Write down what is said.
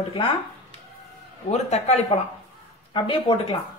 போட்டுக்கலாம். ஒரு தக்காளி பழம் அப்படியே போட்டுக்கலாம்.